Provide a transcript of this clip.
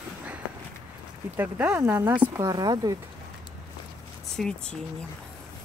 И тогда она нас порадует цветением.